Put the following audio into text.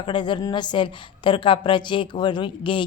जर नसेल तर कापराची एक वडी घ्यायची.